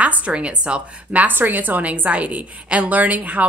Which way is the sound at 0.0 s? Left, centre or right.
Right.